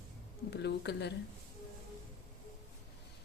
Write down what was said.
Blue colour.